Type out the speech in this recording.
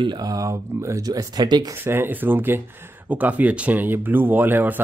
जो एस्थेटिक्स हैं इस रूम के वो काफ़ी अच्छे हैं। ये ब्लू वॉल है और